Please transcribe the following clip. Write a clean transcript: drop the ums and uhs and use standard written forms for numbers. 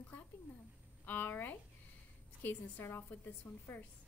Clapping them. All right. Kason, start off with this one first.